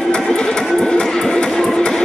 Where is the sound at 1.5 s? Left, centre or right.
Centre.